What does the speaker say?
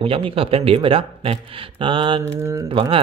Cũng giống như cái hộp trang điểm vậy đó nè, nó vẫn là.